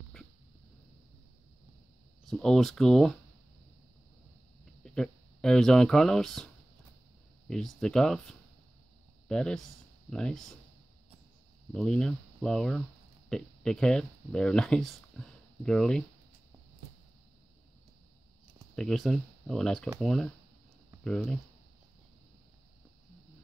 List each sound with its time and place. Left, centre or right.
2.2 s speech: centre
4.8 s speech: centre
7.4 s speech: centre
11.7 s speech: centre
18.8 s speech: centre